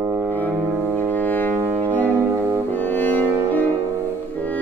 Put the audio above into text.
(no speech)